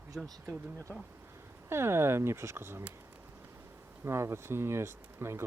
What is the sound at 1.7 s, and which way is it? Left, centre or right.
Speech, right.